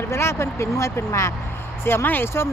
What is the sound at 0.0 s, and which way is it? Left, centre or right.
Speech, left.